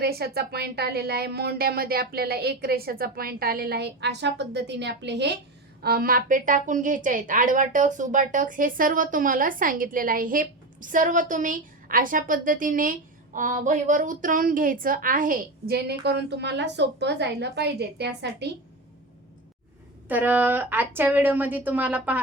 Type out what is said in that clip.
रेषाचा point आलेला आहे. मोंड्यामध्ये आपल्याला एक रेषाचा पॉईंट आलेला आहे. अशा पद्धतीने आपले हे मापे टाकून घ्यायचे आहेत. आडवा टक्स, उभा टक्स हे सर्व तुम्हाला सांगितलेलं आहे. हे सर्व तुम्ही अशा पद्धतीने वहीवर उतरवून घ्यायचं आहे, जेणेकरून तुम्हाला सोपं जायला पाहिजे त्यासाठी. तर आजच्या व्हिडिओमध्ये तुम्हाला.